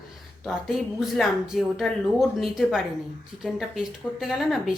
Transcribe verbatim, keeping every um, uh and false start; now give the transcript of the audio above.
তাতেই বুঝলাম যে ওটা লোড নিতে পারেনি। চিকেনটা পেস্ট করতে গেলে না বেশি।